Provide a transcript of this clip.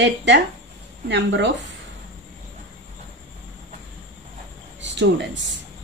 Let the number of students.